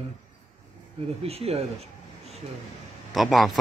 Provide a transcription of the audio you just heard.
هذا في شيء هذا طبعا.